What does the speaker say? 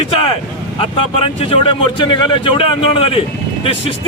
आहे. आतापर्यंतचे जेवढे मोर्चे निघाले, जेवढे आंदोलन झाले, ते शिस्ती.